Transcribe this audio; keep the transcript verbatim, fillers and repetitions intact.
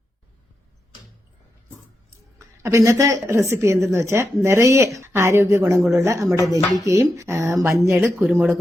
അപ്പൊ ഇന്നത്തെ റെസിപ്പി എന്തെന്ന് വെച്ചാൽ നിറയെ ആരോഗ്യ ഗുണങ്ങളുള്ള നമ്മുടെ നെല്ലിക്കയും മഞ്ഞൾ, കുരുമുളക്.